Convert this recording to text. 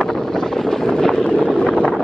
(no speech)